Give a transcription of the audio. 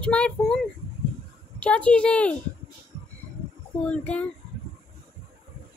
My phone, क्या चीज़ है? खोलते हैं।